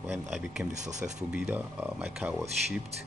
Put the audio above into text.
When I became the successful bidder, my car was shipped.